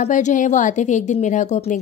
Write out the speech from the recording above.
यहाँ पर जो है वो आतिफ एक दिन मीरा को अपने